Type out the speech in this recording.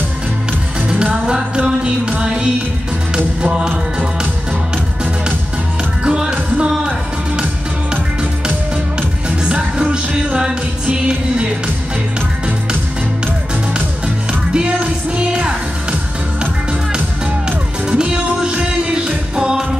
На ладони мои упал. Город вновь закружила метель. Белый снег, неужели же он?